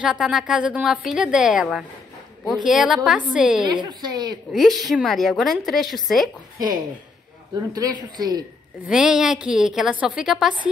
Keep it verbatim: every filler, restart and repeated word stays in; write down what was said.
Já tá na casa de uma filha dela. Porque ela Eu, eu passeia. No trecho seco. Ixi, Maria, agora é no trecho seco? É, tô no trecho seco. Vem aqui, que ela só fica passeando.